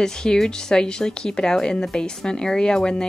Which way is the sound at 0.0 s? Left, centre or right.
Centre.